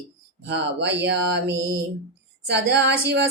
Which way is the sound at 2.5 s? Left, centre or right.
Right.